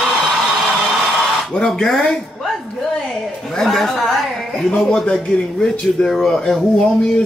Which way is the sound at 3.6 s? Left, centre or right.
Centre.